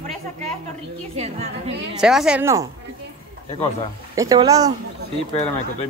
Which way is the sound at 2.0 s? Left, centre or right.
Centre.